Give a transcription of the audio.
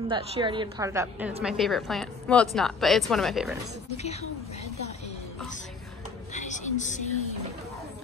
That she already had potted up, and it's my favorite plant. Well, it's not, but it's one of my favorites. Look at how red that is. Oh my god. That is insane.